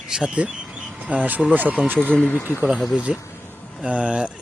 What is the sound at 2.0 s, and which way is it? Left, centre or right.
Speech, left.